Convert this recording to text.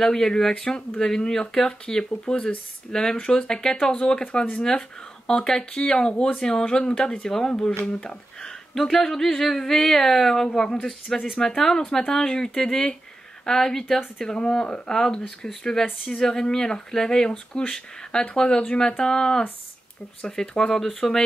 Là où il y a le Action, vous avez New Yorker qui propose la même chose à 14,99 € en kaki, en rose et en jaune moutarde. Il était vraiment beau le jaune moutarde. Donc là aujourd'hui je vais vous raconter ce qui s'est passé ce matin. Donc ce matin j'ai eu TD à 8h, c'était vraiment hard parce que se lever à 6h30 alors que la veille on se couche à 3h du matin. Donc ça fait 3 heures de sommeil.